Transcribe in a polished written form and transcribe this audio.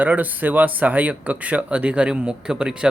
सरळ सेवा सहाय्यक कक्ष अधिकारी मुख्य परीक्षा.